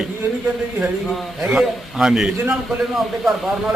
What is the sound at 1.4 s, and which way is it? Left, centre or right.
Speech, centre.